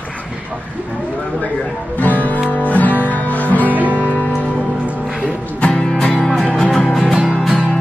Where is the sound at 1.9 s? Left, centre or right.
Left.